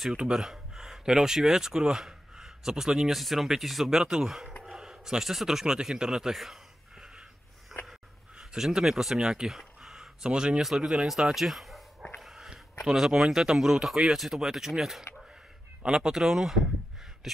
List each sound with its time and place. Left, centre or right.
0.1 s speech: centre
6.3 s a sound: centre
8.4 s speech: centre
12.2 s biting: centre
12.8 s speech: centre